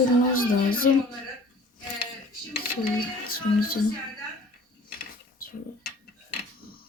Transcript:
Lazım. Sweet'imizi.